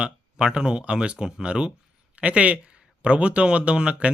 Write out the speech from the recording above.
పంటను అమ్మేసుకుంటున్నారు. అయితే ప్రభుత్వం వద్ద ఉన్న కంది